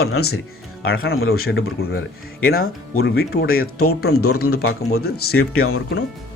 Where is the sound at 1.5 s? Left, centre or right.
Left.